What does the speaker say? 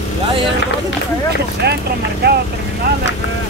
Centro, mercado, terminales.